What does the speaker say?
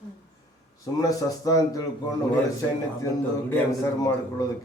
ಸುಮ್ಮನೆ ಸಸ್ತ ಅಂತ ತಿಳ್ಕೊಂಡು ಹೊಲಸು ಎಣ್ಣೆ ತಿಂದು ಕ್ಯಾನ್ಸರ್ ಮಾಡ್ಕೊಳ್ಳೋದಕ್ಕೆ.